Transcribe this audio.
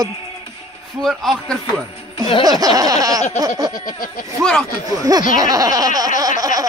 Voor, agter, voor. Voor, agter, voor.